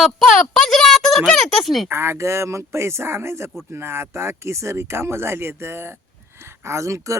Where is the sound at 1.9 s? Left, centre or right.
Right.